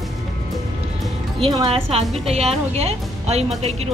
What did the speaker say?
ये हमारा साग भी तैयार हो गया है और ये मकई की।